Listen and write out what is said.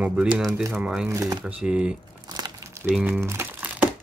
Mau beli nanti sama aing dikasih link.